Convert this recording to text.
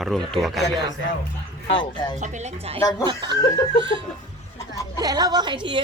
ร่วมตัวกันนะครับ เขาเป็นแรงใจ แต่เราบอกให้ที